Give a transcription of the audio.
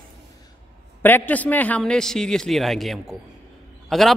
Practice में हमने serious लेना है गेम को। अगर आप।